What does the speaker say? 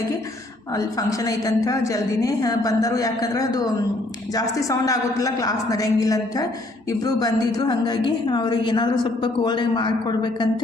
ಅಲ್ಲಿ ಫಂಕ್ಷನ್ ಐತಂತ ಜಲ್ದಿನೇ ಬಂದರು. ಯಾಕಂದ್ರೆ ಅದು ಜಾಸ್ತಿ ಸೌಂಡ್ ಆಗುತ್ತಿಲ್ಲ, ಕ್ಲಾಸ್ ನಡೆಯಂಗಿಲ್ಲ ಅಂತ ಇಬ್ಬರು ಬಂದಿದ್ರು. ಹಾಗಾಗಿ ಅವ್ರಿಗೆ ಏನಾದರೂ ಸ್ವಲ್ಪ ಕೋಲ್ಡಾಗಿ ಮಾಡಿಕೊಡ್ಬೇಕಂತ.